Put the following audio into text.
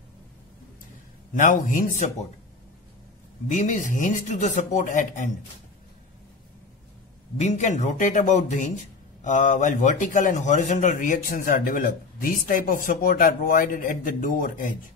Now hinge support. Beam is hinged to the support at end. Beam can rotate about the hinge while vertical and horizontal reactions are developed. These type of support are provided at the door edge.